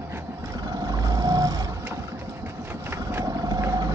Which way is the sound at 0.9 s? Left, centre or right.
Right.